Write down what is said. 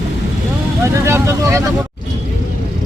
आमच्या दोघांचा.